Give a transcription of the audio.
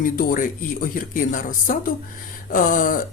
Помідори і огірки на розсаду.